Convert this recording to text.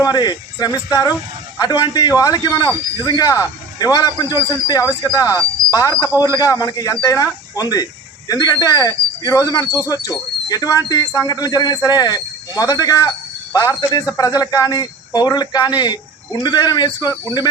మరి శ్రమిస్తారు. అటువంటి వాళ్ళకి మనం నిజంగా నివాళులర్పించవలసిన ఆవశ్యకత భారత పౌరులుగా మనకి ఎంతైనా ఉంది. ఎందుకంటే ఈరోజు మనం చూసవచ్చు, ఎటువంటి సంఘటనలు జరిగినా సరే మొదటగా భారతదేశ ప్రజలకు కానీ పౌరులకు కానీ గుండె ధైర్యం వేసుకో గుండె.